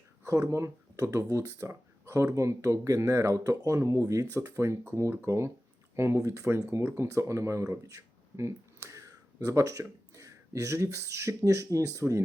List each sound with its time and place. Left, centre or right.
0.3 s speech: right